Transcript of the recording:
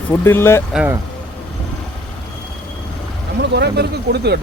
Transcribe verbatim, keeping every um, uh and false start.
ഫുഡില്ല. ആ. നമ്മൾ കുറെ പേർക്ക് കൊടുത്തു കേട്ടോ.